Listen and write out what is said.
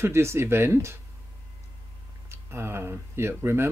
To this event, here, remember.